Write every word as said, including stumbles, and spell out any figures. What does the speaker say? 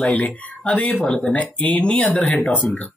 മനസ്സിലായില്ലേ? അതേപോലെ തന്നെ any other head of income.